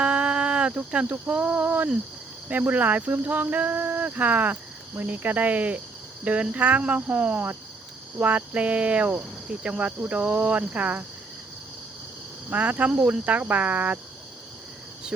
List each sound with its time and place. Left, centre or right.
0.0 s a sound: right
1.0 s cricket: right
12.5 s cricket: right